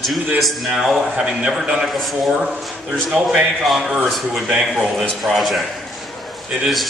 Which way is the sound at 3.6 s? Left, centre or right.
Centre.